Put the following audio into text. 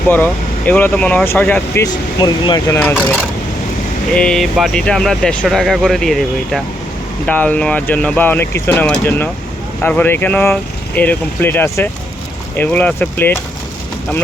বড়, এগুলো তো মনে হয় 6-7 পিস মুরগির মাংস নেওয়া যাবে। এই বাটিটা আমরা 150 টাকা করে দিয়ে দেবো। এটা ডাল নেওয়ার জন্য বা অনেক কিছু নেওয়ার জন্য। তারপরে এখানেও এরকম প্লেট আছে, এগুলো আছে প্লেট। আমরা।